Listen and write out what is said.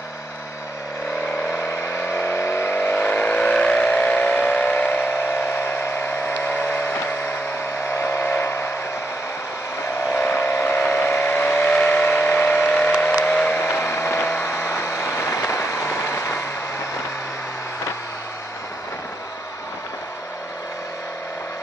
(no speech)